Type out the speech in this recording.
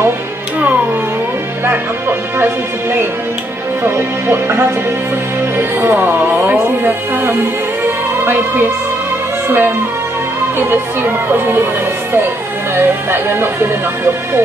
Aww. Like, I'm not the person to blame for what I had to go through. Aww. I see that I Slim. People assume because you live in an estate, you know, that you're not good enough, you're poor.